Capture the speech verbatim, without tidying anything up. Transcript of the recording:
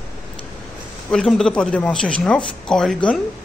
Welcome to the project demonstration of coil gun.